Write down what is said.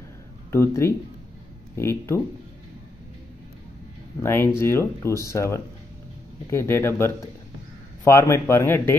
23829027. Okay, date of birth format பாருங்கள்.